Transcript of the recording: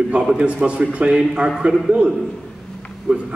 Republicans must reclaim our credibility with